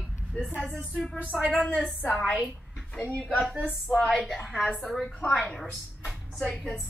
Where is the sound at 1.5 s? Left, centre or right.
Left.